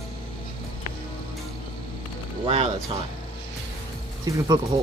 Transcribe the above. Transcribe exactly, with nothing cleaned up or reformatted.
Wow, that's hot. See if we can poke a hole.